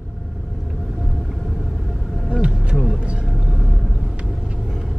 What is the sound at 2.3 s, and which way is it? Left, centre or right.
Vehicle, right.